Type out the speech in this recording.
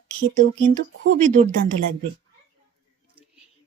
খেতেও কিন্তু খুবই দুর্দান্ত লাগবে।